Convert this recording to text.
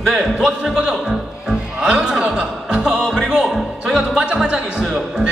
네, 도와주실 거죠? 아유, 잘한다. 그리고 저희가 또 반짝반짝이 있어요.